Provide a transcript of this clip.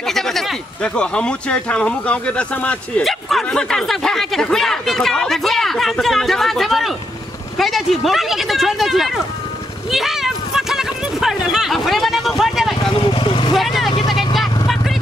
जबरदस्ती। देखो हमहू छियै एहिठाम, हमहू गांव के समाज छियै। चुप कर फुटा सब खा के। देखो देखो जवान से मारू कहि दै छी, भौजी के तो छोड़ दै छी। इहे पत्थर के मुंह फोड़ देल। हां अपने मने मुंह फोड़ देबै। फोड़ देबै की त कनिका। बकरी।